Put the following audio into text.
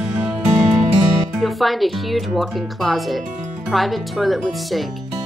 You'll find a huge walk-in closet, private toilet with sink,